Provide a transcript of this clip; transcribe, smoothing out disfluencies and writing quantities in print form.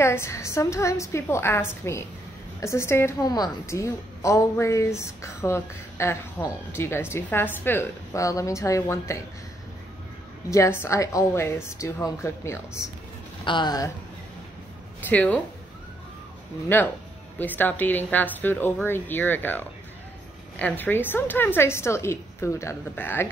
Guys, sometimes people ask me, as a stay-at-home mom, do you always cook at home? Do you guys do fast food? Well, let me tell you one thing. Yes, I always do home-cooked meals. Two, no. We stopped eating fast food over a year ago. And three, sometimes I still eat food out of the bag.